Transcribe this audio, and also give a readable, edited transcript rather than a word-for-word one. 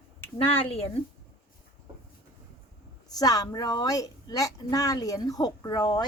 หน้าเหรียญ300และหน้าเหรียญ600